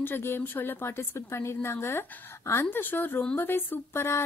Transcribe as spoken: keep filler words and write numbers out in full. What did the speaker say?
Game ஷோல participate பண்ணியிருந்தாங்க. அந்த ஷோ ரொம்பவே சூப்பரா.